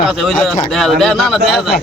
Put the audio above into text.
আছে, ওই যে দেখা যায়, না না দেখা যায়।